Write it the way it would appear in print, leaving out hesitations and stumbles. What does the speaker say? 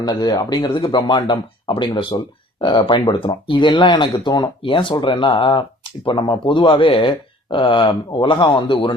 பண்ணது அப்படிங்கிறதுக்கு பிரம்மாண்டம் அப்படிங்கிற சொல் பயன்படுத்தணும். இதெல்லாம் எனக்கு தோணும். ஏன் சொல்றேன்னா, இப்போ நம்ம பொதுவாகவே உலகம் வந்து.